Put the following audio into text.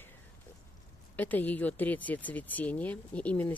Это ее третье цветение. И именно